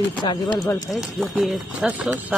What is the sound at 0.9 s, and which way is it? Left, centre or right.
Speech, centre.